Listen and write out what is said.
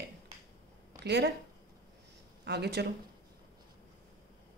N। Clear है? आगे चलो।